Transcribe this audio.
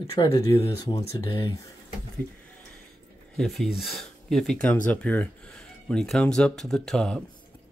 I try to do this once a day. If he comes up here, when he comes up to the top,